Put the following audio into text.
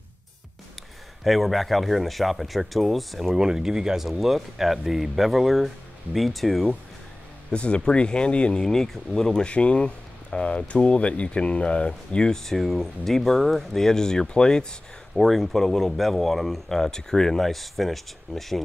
Hey, we're back out here in the shop at Trick Tools, and we wanted to give you guys a look at the Beveler B2. This is a pretty handy and unique little machine tool that you can use to deburr the edges of your plates or even put a little bevel on them to create a nice finished machine.